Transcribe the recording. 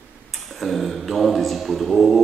Dans des hippodromes.